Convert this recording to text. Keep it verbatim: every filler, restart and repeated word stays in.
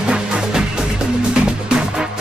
(no speech)